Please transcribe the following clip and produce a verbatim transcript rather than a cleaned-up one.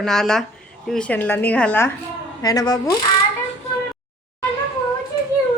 आला, ट्युशनला निघाला है ना बाबू?